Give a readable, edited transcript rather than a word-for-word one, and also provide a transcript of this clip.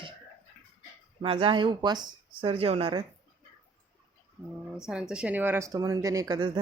माझा आहे उपवास, सर जेवणार आहे. सरांचा शनिवार असतो म्हणून त्यांनी एकादश.